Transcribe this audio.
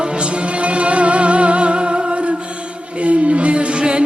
Açar bin bir.